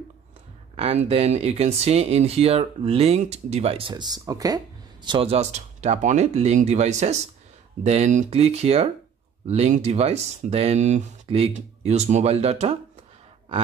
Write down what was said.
And then you can see in here linked devices. Okay, so just tap on it, link devices, then click here link device, then click use mobile data.